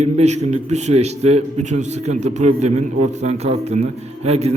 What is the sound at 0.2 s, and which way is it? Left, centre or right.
A man's voice, right.